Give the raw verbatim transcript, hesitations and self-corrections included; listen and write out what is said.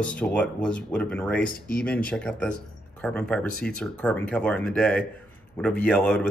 To what was would have been raced. Even check out those carbon fiber seats or carbon Kevlar in the day, would have yellowed with.